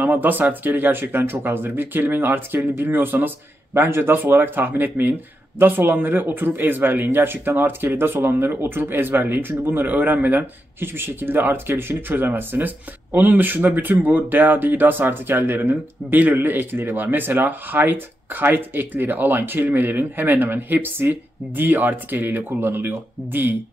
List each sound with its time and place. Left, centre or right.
0.0 s speech: right